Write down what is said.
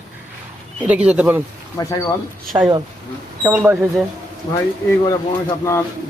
এটা কি যেতে বলেন? ভাই, সাইওয়াল। শাহিওয়াল। কেমন বয়স হয়েছে? ভাই, এই গোড়া বয়স আপনার।